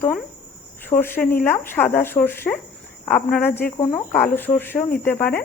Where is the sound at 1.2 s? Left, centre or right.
Left.